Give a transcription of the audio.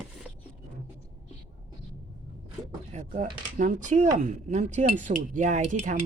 แล้วก็น้ำเชื่อมสูตรยายที่ทำ